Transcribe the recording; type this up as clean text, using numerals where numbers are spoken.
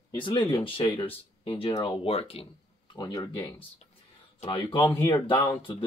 Is Lilium shaders in general working on your games? So now you come here down to